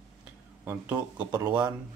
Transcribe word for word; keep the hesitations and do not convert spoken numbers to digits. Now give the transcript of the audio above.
Untuk keperluan.